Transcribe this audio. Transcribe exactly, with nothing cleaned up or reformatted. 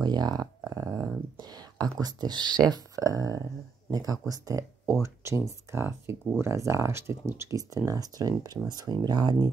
Koja, ako ste šef, nekako ste očinska figura, zaštitnički ste nastrojeni prema svojim radnicima.